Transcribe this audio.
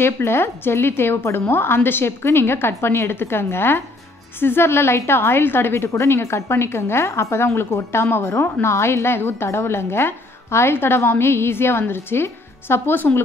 ஷேப்பில் ஜெல்லி தேவைப்படுமோ அந்த ஷேப்புக்கு நீங்கள் கட் பண்ணி எடுத்துக்கோங்க. சிசரில் லைட்டாக ஆயில் தடவிட்டு கூட நீங்கள் கட் பண்ணிக்கோங்க. அப்போ தான் உங்களுக்கு ஒட்டாமல் வரும். நான் ஆயிலெலாம் எதுவும் தடவலைங்க. ஆயில் தடவாமையே ஈஸியாக வந்துருச்சு. சப்போஸ் உங்களுக்கு